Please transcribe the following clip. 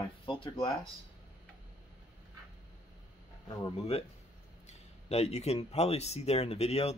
My filter glass, I'm gonna remove it. Now you can probably see there in the video,